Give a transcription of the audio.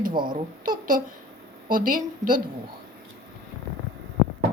Відвару, тобто 1 до 2.